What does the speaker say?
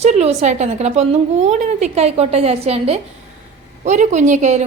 ലൂസായിട്ടാണ് നിൽക്കണം. അപ്പോൾ ഒന്നും കൂടി ഒന്ന് തിക്കായിക്കോട്ടെ വിചാരിച്ചുകൊണ്ട് ഒരു കുഞ്ഞു കയ്യിലും.